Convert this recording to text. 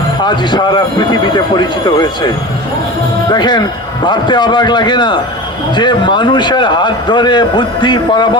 আজ সারা পৃথিবীতে পরিচিত হয়েছে। দেখেন, ভাবতে অবাক লাগে না যে মানুষের হাত ধরে বুদ্ধি পরামর্শ।